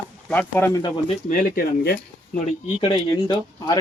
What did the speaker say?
Platform ಇಂದ ಬಂದು ಮೇಲಕ್ಕೆ ನಮಗೆ ನೋಡಿ ಈ ಕಡೆ ಎಂಡು.